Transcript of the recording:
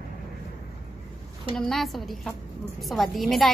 คุณอำนาจสวัสดีครับ สวัสดีไม่ได้